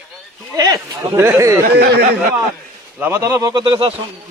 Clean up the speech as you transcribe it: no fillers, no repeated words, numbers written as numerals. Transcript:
লামা থানার পক্ষ থেকে স্যার।